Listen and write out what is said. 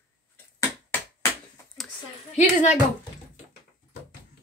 Excitement. He does not go.